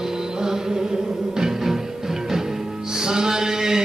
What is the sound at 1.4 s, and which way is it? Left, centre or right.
Music, centre.